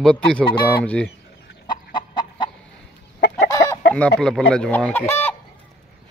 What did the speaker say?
3200 ग्राम जी। नप ले पल्ले जवान की।